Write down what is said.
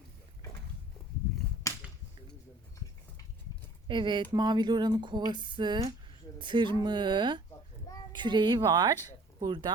Evet, Mavi Lora'nın kovası, tırmığı, küreği var burada.